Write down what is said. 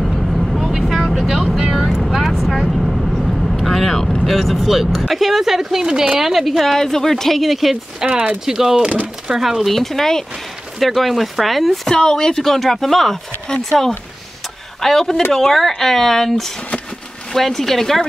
Well, we found a goat there last time. I know, it was a fluke. I came outside to clean the van because we're taking the kids to go for Halloween tonight. They're going with friends, so we have to go and drop them off. And so I opened the door and went to get a garbage